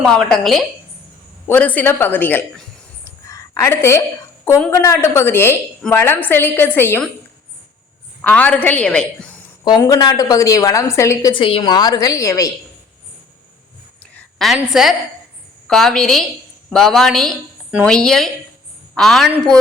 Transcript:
மாவட்டங்களின் ஒரு சில பகுதிகள். அடுத்து கொங்கு நாட்டு பகுதியை வளம் செழிக்க செய்யும் ஆறுகள் எவை? கொங்கு நாட்டு பகுதியை வளம் செழிக்க செய்யும் ஆறுகள் எவை? ஆன்சர் காவிரி, பவானி, நொய்யல், ஆன்பூர்.